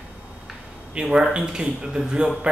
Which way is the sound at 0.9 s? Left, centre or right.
Centre.